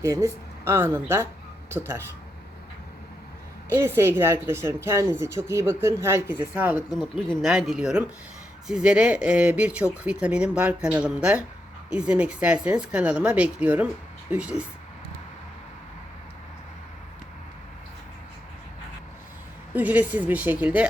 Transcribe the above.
Anında tutar. Evet sevgili arkadaşlarım, kendinize çok iyi bakın. Herkese sağlıklı, mutlu günler diliyorum. Sizlere birçok vitaminim var kanalımda. İzlemek isterseniz kanalıma bekliyorum. Ücretsiz bir şekilde.